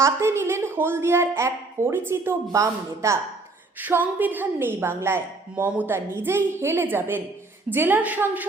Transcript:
হাতে নিলেন হলদিয়ার এক পরিচিত বাম নেতা। সংবিধান নেই বাংলায়, মমতা নিজেই হেলে যাবেন। জেলার সাংসদ।